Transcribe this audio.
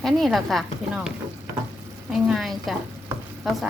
แค่นี้แหละค่ะ พี่น้อง ง่ายๆจ้ะ เรา